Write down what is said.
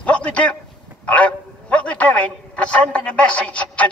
What they do, hello? What they're doing, they're sending a message to